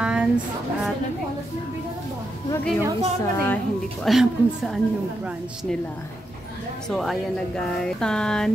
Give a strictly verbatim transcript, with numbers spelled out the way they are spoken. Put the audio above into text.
At yung isa, hindi ko alam kung saan yung branch nila. So, ayan na guys. Tan.